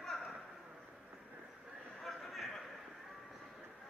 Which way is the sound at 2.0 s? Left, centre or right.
Centre.